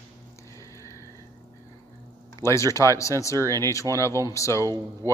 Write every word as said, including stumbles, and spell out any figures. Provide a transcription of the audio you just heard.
Laser type sensor in each one of them. So